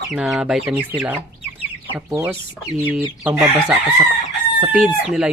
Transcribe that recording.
Na vitamins nila. Tapos, ipangbabasa ko sa feeds nila.